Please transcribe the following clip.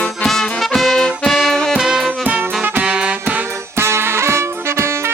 (no speech)